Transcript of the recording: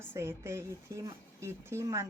Dasete iddhimanto.